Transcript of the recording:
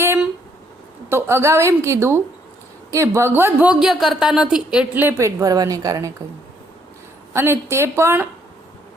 કેમ? તો અગાઉ એમ કીધું કે ભગવત ભોગ્ય કરતા નથી એટલે પેટ ભરવાને કારણે કહ્યું, અને તે પણ.